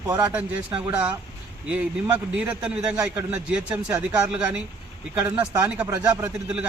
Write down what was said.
పోరాటం చేసినా కూడా ఏ నిమ్మకు నీరెత్తని విధంగా ఇక్కడున్న జిహెచ్ఎంసీ అధికారులు కానీ, ఇక్కడున్న స్థానిక ప్రజాప్రతినిధులు.